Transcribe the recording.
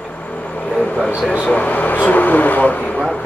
Bar sesuk suul khotimah.